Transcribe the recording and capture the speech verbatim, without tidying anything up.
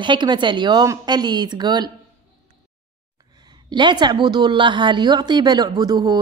حكمة اليوم اللي تقول: لا تعبدوا الله ليعطي بل اعبدوه.